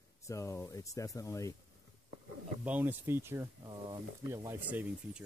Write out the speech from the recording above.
So it's definitely a bonus feature. It could be a life-saving feature.